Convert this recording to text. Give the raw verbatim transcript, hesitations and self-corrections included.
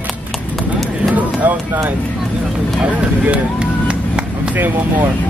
That was nice. That was pretty good. I'm saying one more.